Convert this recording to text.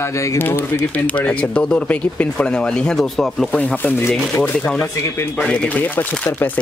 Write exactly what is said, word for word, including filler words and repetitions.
आ जाएगी, दो रुपए की पिन पड़ेगी। अच्छा, दो दो रुपए की पिन पड़ने वाली है दोस्तों, आप लोग को यहाँ पे मिल जाएंगी। और दिखाओ ना, पैसे की पिन पड़ेगी ये देखिए भैया। पचहत्तर पैसे।